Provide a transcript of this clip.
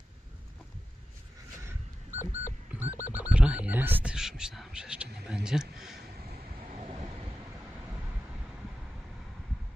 No dobra, jest. Już myślałem, że jeszcze nie będzie.